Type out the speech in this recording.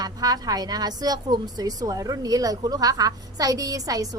านผ้าไทยนะคะ เสื้อคลุมสวยๆ รุ่นนี้เลยคุณลูกค้าคะใส่ดีใส่สวย